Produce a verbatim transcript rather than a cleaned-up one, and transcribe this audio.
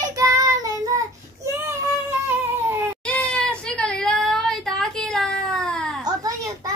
假嚟啦，耶！耶！暑假嚟啦，可以打機啦！我都要打。